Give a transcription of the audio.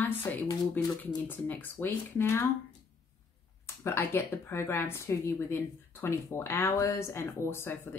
So we will be looking into next week now. But I get the programs to you within 24 hours, and also for the